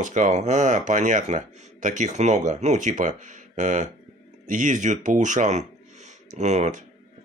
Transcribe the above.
Сказал, а, понятно, таких много. Ну, типа, ездят по ушам, вот.